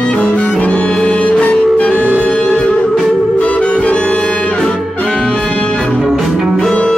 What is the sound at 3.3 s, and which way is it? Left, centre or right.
Music, left.